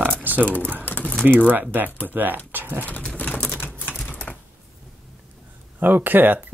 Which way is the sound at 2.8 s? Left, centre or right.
Left.